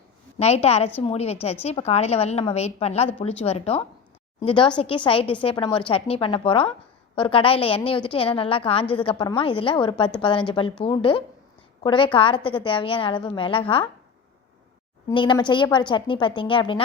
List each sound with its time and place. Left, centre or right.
0.3 s a woman's voice: left
15.1 s a woman's voice: centre